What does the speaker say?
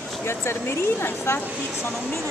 Piazza Armerina infatti sono meno